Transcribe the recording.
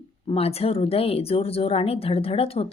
माझं हृदय जोरजोराने धडधडत होतं.